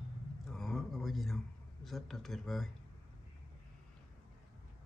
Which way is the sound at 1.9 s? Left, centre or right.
Centre.